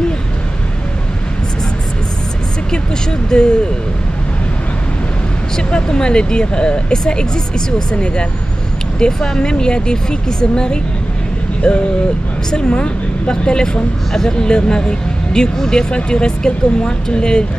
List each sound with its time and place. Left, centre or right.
2.7 s speech: left
5.6 s speech: left